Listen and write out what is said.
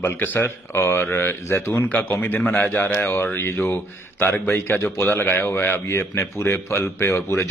बलकसर और जैतून का कौमी दिन मनाया जा रहा है और ये जो तारिक भाई का जो पौधा लगाया हुआ है, अब ये अपने पूरे फल पे और पूरे।